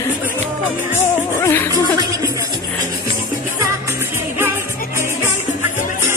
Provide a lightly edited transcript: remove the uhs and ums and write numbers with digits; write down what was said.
Come on.